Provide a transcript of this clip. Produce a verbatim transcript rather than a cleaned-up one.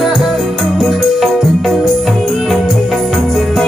Aku dudu siji-sijine.